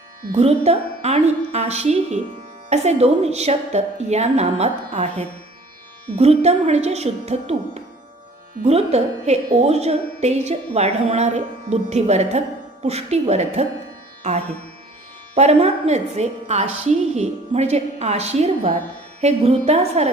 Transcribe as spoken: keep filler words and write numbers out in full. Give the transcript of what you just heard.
घृत आणि आशीही असे दोन शब्द या नामात आहेत. घृत म्हणजे शुद्ध तूप. घृत हे ओज तेज वाढवणारे, बुद्धिवर्धक, पुष्टिवर्धक आहे. परमात्म्याचे आशीही म्हणजे आशीर्वाद हे घृतासारखे.